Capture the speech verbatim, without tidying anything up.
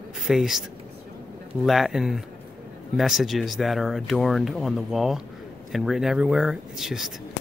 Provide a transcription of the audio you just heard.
Faced Latin messages that are adorned on the wall and written everywhere. It's just.